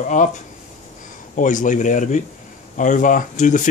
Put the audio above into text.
Up, always leave it out a bit, over, do the